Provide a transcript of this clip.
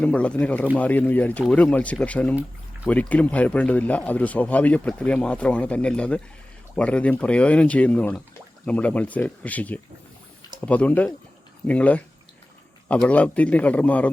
വെള്ളത്തിന്റെ കളർ മാറി എന്ന് വിചാരിച്ച് ഒരു മത്സ്യകർഷകനും ഒരിക്കലും ഭയപ്പെടേണ്ടതില്ല. അതൊരു സ്വാഭാവിക പ്രക്രിയ മാത്രമാണ്. തന്നെയല്ലാതെ വളരെയധികം പ്രയോജനം ചെയ്യുന്നതുമാണ് നമ്മുടെ മത്സ്യകൃഷിക്ക്. അപ്പോൾ അതുകൊണ്ട് നിങ്ങൾ ആ വെള്ളത്തിന്റെ കളർ മാറുന്നു.